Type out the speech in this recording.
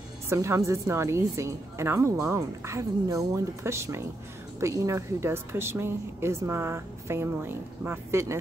Sometimes it's not easy, and I'm alone. I have no one to push me. But you know who does push me is my family, my fitness.